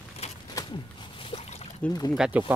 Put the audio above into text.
Dính cũng cả chục con.